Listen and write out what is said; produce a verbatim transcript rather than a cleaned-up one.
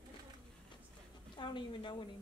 I don't even know anymore.